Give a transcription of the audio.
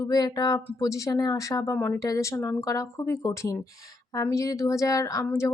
একটা পজিশানে আসা বা মনিটাইজেশান অন করা খুবই কঠিন। আমি যদি 2000, আমি যখন।